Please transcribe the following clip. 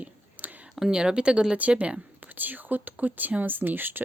On nie robi tego dla ciebie. Po cichutku cię zniszczy.